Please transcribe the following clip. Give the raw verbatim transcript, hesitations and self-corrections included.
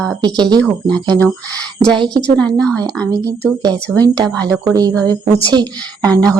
বিকেলই হোক না কেন, যাই কিছু রান্না হয় আমি কিন্তু গ্যাস ওভেনটা ভালো করে এইভাবে পুছে রান্নাঘর।